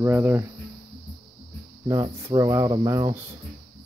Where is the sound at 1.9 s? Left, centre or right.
Centre.